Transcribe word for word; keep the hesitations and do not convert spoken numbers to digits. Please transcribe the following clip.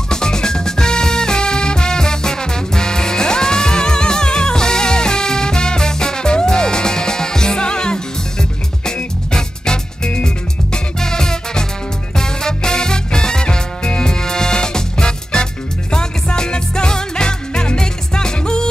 Oh, yeah. Ooh, it's all right. Funky something that's going down that'll make you start to move.